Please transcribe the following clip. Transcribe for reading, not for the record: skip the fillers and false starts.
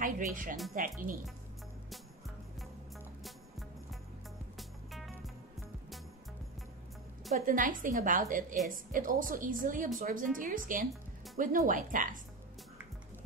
Hydration that you need. But the nice thing about it is it also easily absorbs into your skin with no white cast.